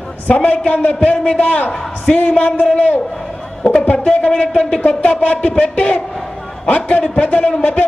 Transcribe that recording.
సమైక్యాంధ్ర పేరు మీద సీమాంధ్రలో ఒక ప్రత్యేకమైనటువంటి కొత్త పార్టీ పెట్టి అక్కడి ప్రజలను మభ్య.